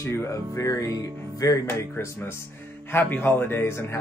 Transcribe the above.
You a very, very Merry Christmas, happy holidays, and